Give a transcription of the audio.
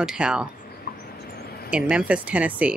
Motel in Memphis, Tennessee.